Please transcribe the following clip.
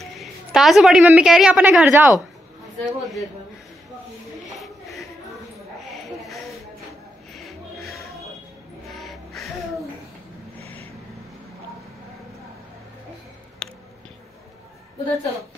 तासु बड़ी मम्मी कह रही है अपने घर जाओ। उधर चलो।